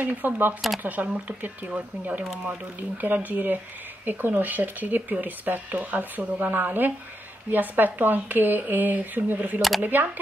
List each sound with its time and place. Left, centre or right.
0.0 s speech: right